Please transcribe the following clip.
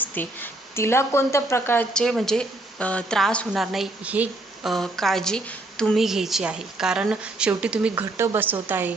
असते. तिला कोणत्या प्रकारचे म्हणजे त्रास होणार नाही हे काळजी तुम्ही घ्यायची आहे, कारण शेवटी तुम्ही घट बसवताय.